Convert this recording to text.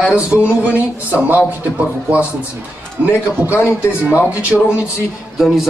Най-развълнувани са малките първокласници. Нека поканим тези малки чаровници да ни